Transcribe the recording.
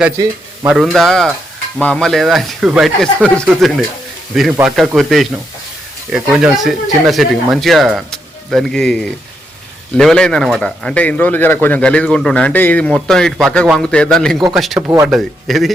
వచ్చి మరి ఉందా మా అమ్మ లేదా అని చెప్పి బయటకు చూస్తుండే. దీన్ని పక్కకు కొత్తేసినాం. కొంచెం చిన్న సెట్టింగ్ మంచిగా దానికి లెవెల్ అయిందనమాట. అంటే ఇన్ని రోజులు జర కొంచెం గలీజ్గా ఉంటుండే. అంటే ఇది మొత్తం ఇటు పక్కకు వంగితే దానిలో ఇంకొక స్టెప్ పడ్డది. ఏది?